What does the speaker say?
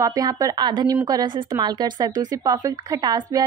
आप यहाँ पर आधा नींबू का रस इस्तेमाल कर सकते हो, उससे परफेक्ट खटास भी आ।